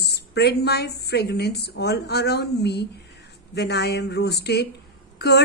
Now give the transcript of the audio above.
Spread my fragrance all around me when I am roasted. Curd.